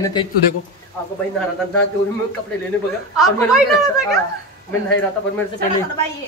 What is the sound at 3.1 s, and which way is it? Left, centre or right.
Speech, centre.